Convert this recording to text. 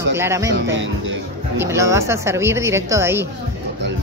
Claramente. Y me lo vas a servir directo de ahí. Totalmente.